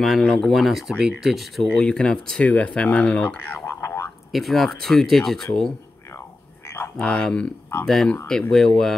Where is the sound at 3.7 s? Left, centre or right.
Left.